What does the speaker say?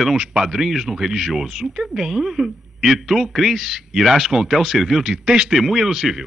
Serão os padrinhos no religioso. Muito bem. E tu, Cris, irás com o Theo servir de testemunha no civil.